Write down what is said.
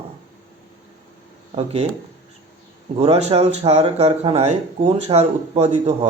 ওকে, ঘোড়াশাল সার কারখানায় কোন সার উৎপাদিত হয়?